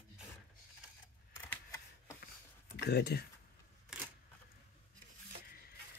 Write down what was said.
Good.